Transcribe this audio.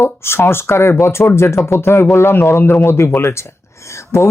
সংস্কারের বছর, যেটা প্রথমে বললাম নরেন্দ্র মোদী বলেছেন।